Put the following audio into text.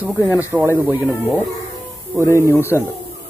Facebook ഇങ്ങനെ scroll ചെയ്ത് പോയിക്കൊണ്ടിരിക്കുമ്പോൾ ഒരു ന്യൂസ് ഉണ്ട്.